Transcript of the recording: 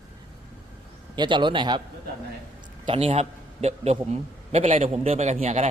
เฮียจอดรถหน่อยครับ จอดไหน จอดนี่ครับ เดี๋ยวผมไม่เป็นไรเดี๋ยวผมเดินไปกับเฮียก็ได้